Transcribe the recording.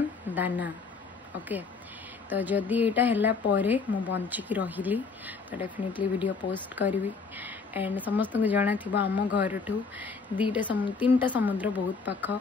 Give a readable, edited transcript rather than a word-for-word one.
ଦାନା। Okay, ତ ଯଦି ଏଇଟା ହେଲା ପରେ ମୁଁ ବଞ୍ଚିକି ରହିଲି ତ definitely video post କରିବି। ଆଣ୍ଡ ସମସ୍ତଙ୍କୁ ଜଣାଥିବ, ଆମ ଘରଠୁ ଦୁଇଟା ତିନିଟା ସମୁଦ୍ର ବହୁତ ପାଖ।